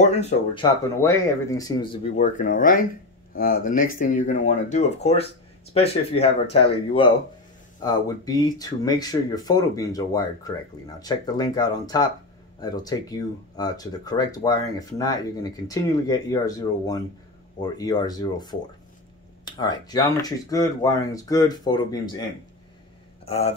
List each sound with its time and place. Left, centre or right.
0.0 s speech: left
1.0 s speech: centre
2.1 s speech: left
23.2 s speech: left